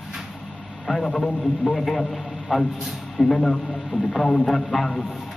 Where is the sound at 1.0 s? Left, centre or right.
Left.